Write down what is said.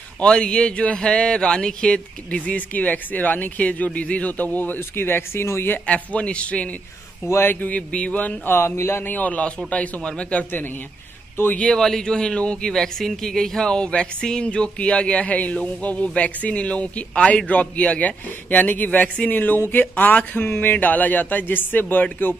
और ये जो है रानीखेत डिजीज़ की वैक्सीन, रानीखेत जो डिजीज़ होता है वो उसकी वैक्सीन हुई है, F1 strain हुआ है क्योंकि B1 मिला नहीं और लासोटा इस उम्र में करते नहीं है। तो ये वाली जो है इन लोगों की वैक्सीन की गई है। और वैक्सीन जो किया गया है इन लोगों का, वो वैक्सीन इन लोगों की आई ड्रॉप किया गया है, यानी कि वैक्सीन इन लोगों के आंख में डाला जाता है जिससे बर्ड के ऊपर।